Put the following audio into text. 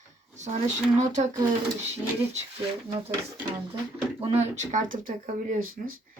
Sonra şu nota yeri çıkıyor. Nota standı. Bunu çıkartıp takabiliyorsunuz.